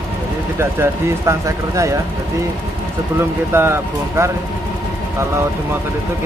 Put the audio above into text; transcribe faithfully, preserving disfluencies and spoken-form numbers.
Jadi tidak jadi stang sekernya ya. Jadi sebelum kita bongkar, kalau di motor itu.